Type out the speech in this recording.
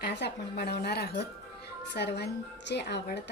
आज आपण बनवणार आहोत सर्वांचे आवडता.